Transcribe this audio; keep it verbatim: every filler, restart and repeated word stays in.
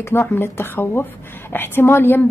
نوع من التخوف، احتمال.